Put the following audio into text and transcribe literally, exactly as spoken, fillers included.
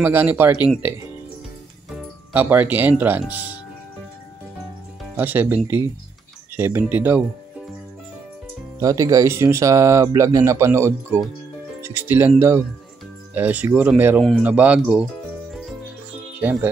Magkano parking te? Ah, parking entrance. Ah, seventy. seventy daw. Dati guys, yung sa vlog na napanood ko, sixty lang daw. Eh, siguro merong nabago. Siyempre.